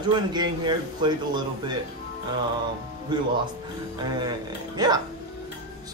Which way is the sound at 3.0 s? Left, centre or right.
Centre.